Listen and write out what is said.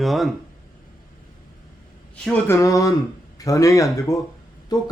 키워드는 변형이 안 되고.